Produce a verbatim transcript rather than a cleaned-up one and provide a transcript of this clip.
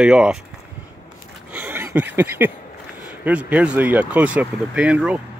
Off. Here's here's the uh, close-up of the Pandrol.